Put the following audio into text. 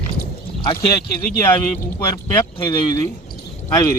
આખી આખી જગ્યા આવી ઉપર પેક થઈ જવી જોઈએ આવી.